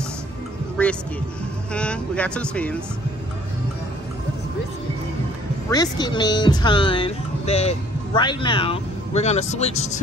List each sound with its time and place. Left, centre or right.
0.8 s speech: centre
5.7 s speech: centre